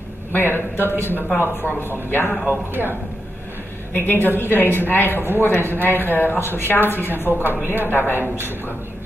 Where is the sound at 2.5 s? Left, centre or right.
Right.